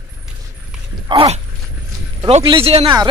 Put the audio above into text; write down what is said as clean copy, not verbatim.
रोक लीजिए ना।